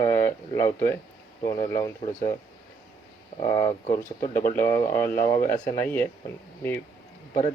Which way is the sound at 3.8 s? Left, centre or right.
Left.